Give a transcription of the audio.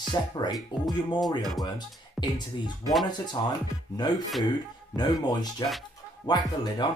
Separate all your Morio worms into these one at a time, no food, no moisture. Whack the lid on.